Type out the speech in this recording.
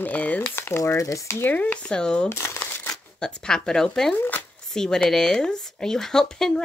Is for this year. So let's pop it open, see what it is. Are you helping,